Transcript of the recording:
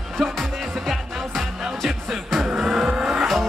정글에서 갓 나온 사나운 짐승.